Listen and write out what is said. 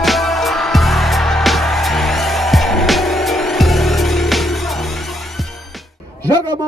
Joga a mão.